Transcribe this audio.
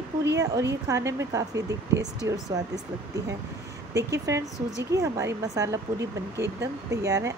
पूरी है और ये खाने में काफ़ी अधिक टेस्टी और स्वादिष्ट लगती है। देखिए फ्रेंड्स, सूजी की हमारी मसाला पूरी बनके एकदम तैयार है।